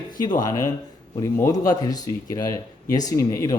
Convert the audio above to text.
기도하는 우리 모두가 될 수 있기를 예수님의 이름.